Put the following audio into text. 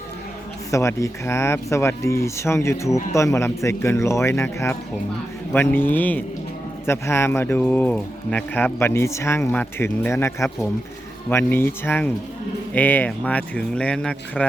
สวัสดีครับ สวัสดีช่อง YouTube ต้อยหมอลำใจเกินร้อยนะครับผม วันนี้จะพามาดูนะครับ วันนี้ช่างมาถึงแล้วนะครับผม วันนี้ช่างแอร์มาถึงแล้วนะคร